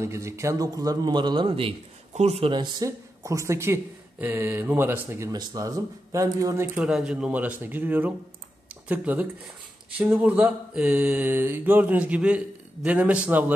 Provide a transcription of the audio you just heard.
Girecek. Kendi okullarının numaralarını değil. Kurs öğrencisi kurstaki numarasına girmesi lazım. Ben bir örnek öğrencinin numarasına giriyorum. Tıkladık. Şimdi burada gördüğünüz gibi deneme sınavları.